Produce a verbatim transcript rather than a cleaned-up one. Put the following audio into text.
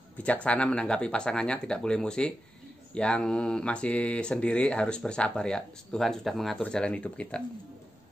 Bijaksana menanggapi pasangannya, tidak boleh emosi. Yang masih sendiri harus bersabar ya. Tuhan sudah mengatur jalan hidup kita.